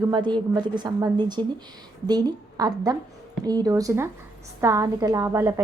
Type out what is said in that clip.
ఎగుమతికి సంబంధించింది. దీని అర్థం ఈ రోజున స్థానిక లాభాలపై.